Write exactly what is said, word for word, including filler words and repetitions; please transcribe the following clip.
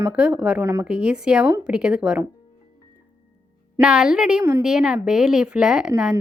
நமக்கு வரும், நமக்கு ஈஸியாகவும் பிடிக்கிறதுக்கு வரும். நான் ஆல்ரெடி முந்தையே நான் பே லீஃபில் நான்.